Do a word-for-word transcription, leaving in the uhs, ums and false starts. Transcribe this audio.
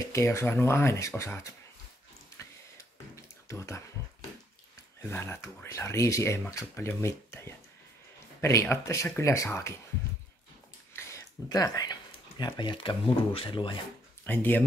Jos saa nuo ainesosat tuota hyvällä tuurilla. Riisi ei maksa paljon mitään ja periaatteessa kyllä saakin. Mutta näin. Minäpä jatkan murustelua ja en tiedä.